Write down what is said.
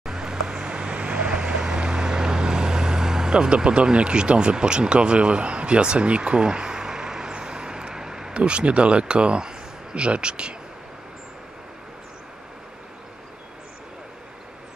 Prawdopodobnie jakiś dom wypoczynkowy w Jaseniku, tuż niedaleko rzeczki.